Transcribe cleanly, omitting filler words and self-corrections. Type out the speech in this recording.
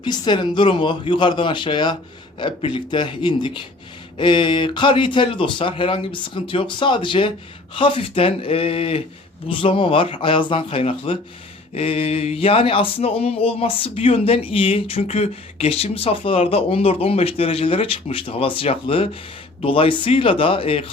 Pistlerin durumu yukarıdan aşağıya hep birlikte indik. Kar yeterli dostlar. Herhangi bir sıkıntı yok. Sadece hafiften buzlama var. Ayazdan kaynaklı. Yani aslında onun olması bir yönden iyi. Çünkü geçtiğimiz haftalarda 14-15 derecelere çıkmıştı hava sıcaklığı. Dolayısıyla da